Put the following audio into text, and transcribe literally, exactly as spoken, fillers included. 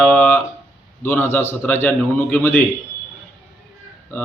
दोन हजार सतराच्या निवडणुकीमध्ये.